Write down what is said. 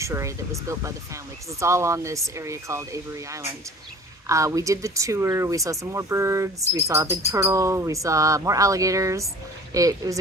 Sanctuary that was built by the family, because it's all on this area called Avery Island. We did the tour, we saw some more birds, we saw a big turtle, we saw more alligators. It was